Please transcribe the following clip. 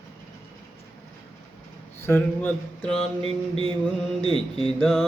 సర్వత్రా నిండి ఉంది.